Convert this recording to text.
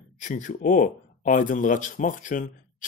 Çünki o, aydınlığa çıxmaq üçün.